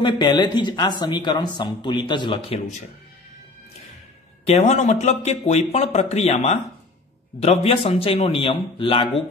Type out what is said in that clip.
મેં પહેલેથી જ આ સમીકરણ સમતુલિત જ લખેલું છે. કહેવાનો મતલબ કે કોઈ પણ પ્રક્રિયામાં દ્રવ્ય સંચયનો નિયમ લાગુ.